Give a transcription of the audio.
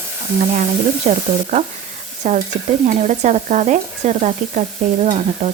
അങ്ങനെയാണെങ്കിലും ചേർത്ത് കൊടുക്കാം. ചതച്ചിട്ട് ഞാനിവിടെ ചതക്കാതെ ചെറുതാക്കി കട്ട് ചെയ്തതാണ് കേട്ടോ.